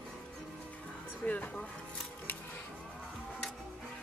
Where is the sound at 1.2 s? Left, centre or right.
Left.